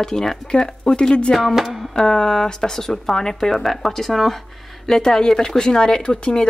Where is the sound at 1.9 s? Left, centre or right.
Centre.